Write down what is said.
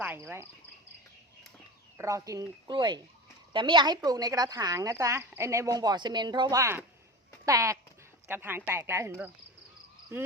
ส่ไว้ รอกินกล้วย แต่ไม่อยากให้ปลูกในกระถางนะจ๊ะในวงบ่อซีเมนต์เพราะว่า แตกกระถางแตกแล้วเห็นป่ะ